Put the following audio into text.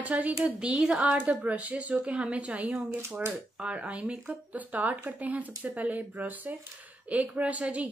अच्छा जी, तो these are the brushes जो कि हमें चाहिए होंगे for our eye makeup. तो स्टार्ट करते हैं सबसे पहले ब्रश से। एक ब्रश है जी।